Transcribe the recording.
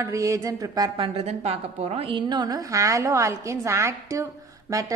Reagent prepare பண்ணுறதுன்னு பார்க்க போகிறோம். இன்னொன்று Halo alkanes active metal.